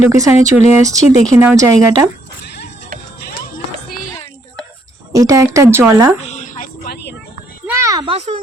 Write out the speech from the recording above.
লোকেশানে চলে আসছি, দেখে নাও জায়গাটা। এটা একটা জলা।